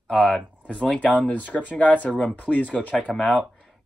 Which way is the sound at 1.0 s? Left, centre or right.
Left.